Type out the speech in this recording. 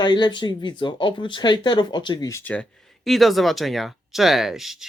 Najlepszych widzów, oprócz hejterów oczywiście. I do zobaczenia. Cześć!